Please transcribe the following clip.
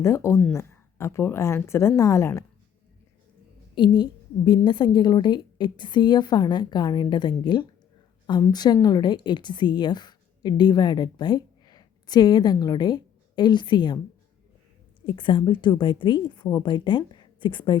1. അപ്പോൾ ആൻസർ 4ആണ്. ഇനി ഭിന്നസംഖ്യകളുടെ HCF ആണ് കാണേണ്ടതെങ്കിൽ അംശങ്ങളുടെ HCF divided by ഛേദങ്ങളുടെ LCM. Example 2/3, 4/10, 6 by.